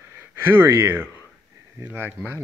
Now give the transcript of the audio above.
Who are you? You're like, my